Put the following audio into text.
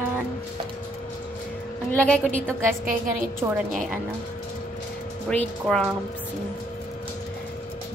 Ang lagay ko dito guys, kaya ganun itsura niya ay ano, breadcrumbs. Yan.